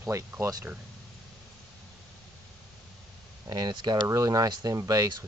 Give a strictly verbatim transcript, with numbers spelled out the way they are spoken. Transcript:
Plate cluster. And it's got a really nice thin base with